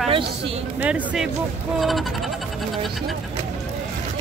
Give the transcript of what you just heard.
Merci. Merci beaucoup. Merci.